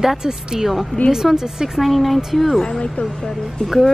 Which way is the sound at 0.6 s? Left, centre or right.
Centre.